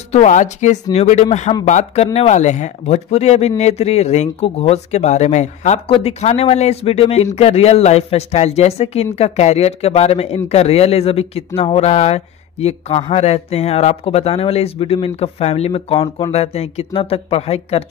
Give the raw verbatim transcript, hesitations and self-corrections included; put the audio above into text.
तो आज के इस न्यू वीडियो में हम बात करने वाले हैं भोजपुरी अभिनेत्री रिंकू घोष के बारे में। आपको दिखाने वाले हैं इस वीडियो में इनका real life style, जैसे कि इनका कैरियर के बारे में, इनका रियल एज अभी कितना हो रहा है, ये कहाँ रहते हैं, और आपको बताने वाले इस वीडियो में इनका फैमिली में कौन कौन रहते हैं, कितना तक पढ़ाई कर।